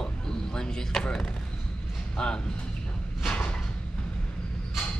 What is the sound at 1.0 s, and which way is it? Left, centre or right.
Speech, left.